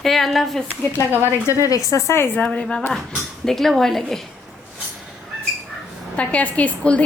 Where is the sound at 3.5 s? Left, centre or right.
Centre.